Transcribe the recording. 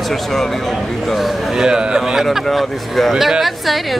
Are a little bit. Yeah, I mean, I don't know this guy. Their website is.